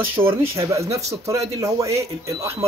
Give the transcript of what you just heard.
رش ورنيش هيبقى نفس الطريقة دي اللي هو إيه الأحمر.